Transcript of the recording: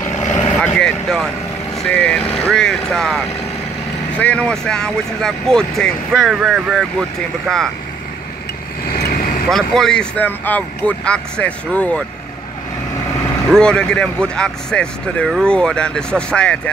I get done. Saying real talk. So you know what I'm saying, which is a good thing. Very, very, very good thing, because from the police them have good access road. Road will give them good access to the road and the society.